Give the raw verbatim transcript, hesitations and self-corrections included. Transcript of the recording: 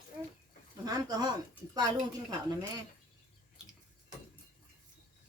มาห้ามกระห้องป้าลุงกินข้าวนะแม่